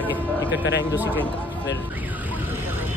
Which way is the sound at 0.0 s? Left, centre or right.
Centre.